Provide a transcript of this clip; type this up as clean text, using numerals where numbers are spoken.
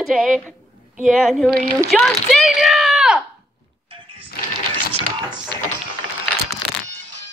Day. Yeah, and who are you? John Cena!